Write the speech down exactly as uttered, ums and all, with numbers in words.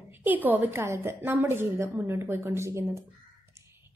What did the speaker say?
ഈ കോവിഡ് കാലത്ത് നമ്മുടെ ജീവിതം മുന്നോട്ട് പോയിക്കൊണ്ടിരിക്കുന്നത്.